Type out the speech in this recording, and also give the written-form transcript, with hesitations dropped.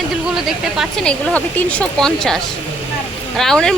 দুলগুলো দেখতে পাচ্ছেন, এগুলো হবে 350 রাউন্ডের।